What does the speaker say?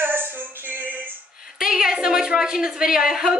Thank you guys so much for watching this video. I hope